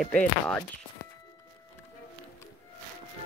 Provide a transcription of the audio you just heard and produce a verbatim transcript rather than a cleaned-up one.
Dodge.